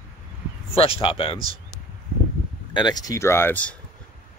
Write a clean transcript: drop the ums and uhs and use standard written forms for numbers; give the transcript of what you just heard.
Fresh top ends, NXT drives.